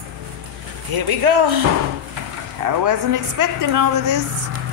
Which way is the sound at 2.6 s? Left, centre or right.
Right.